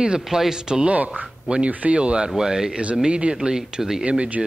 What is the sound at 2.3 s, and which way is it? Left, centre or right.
Speech, centre.